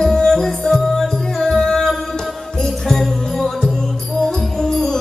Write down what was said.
สอนรามให้ท่านหมดทุกข์